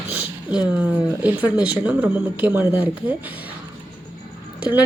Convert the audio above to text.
இன்ஃபர்மேஷனும் ரொம்ப முக்கியமானதாக இருக்குது.